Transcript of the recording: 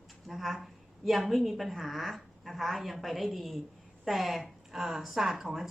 นะคะ ยังไม่มีปัญหานะคะยังไปได้ดี แต่ ศาสตร์ของอาจารย์